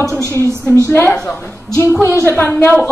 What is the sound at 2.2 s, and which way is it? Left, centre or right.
Speech, left.